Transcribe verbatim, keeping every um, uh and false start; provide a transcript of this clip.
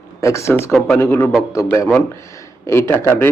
Exchange কোম্পানিগুলোর বক্তব্য এমন, এই টাকাটি।